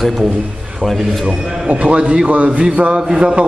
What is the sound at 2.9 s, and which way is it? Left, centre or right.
Speech, centre.